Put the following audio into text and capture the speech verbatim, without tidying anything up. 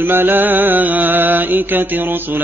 الْمَلَائِكَةِ رُسُلًا.